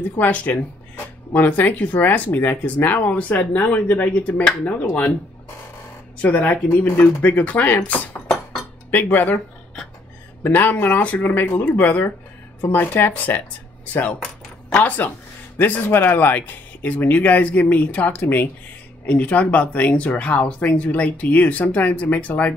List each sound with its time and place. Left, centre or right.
0.2 s speech: left
6.2 s speech: left
10.4 s speech: left
14.8 s speech: left